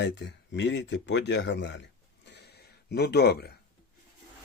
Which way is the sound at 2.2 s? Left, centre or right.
Left.